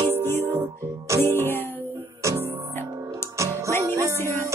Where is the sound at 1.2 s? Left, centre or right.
Left.